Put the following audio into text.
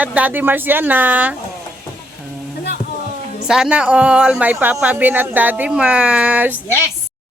At Daddy Mars yan ah. Sana all, may Papa Bin at Daddy Mars. Yes!